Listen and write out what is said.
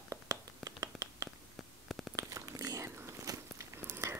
Bien.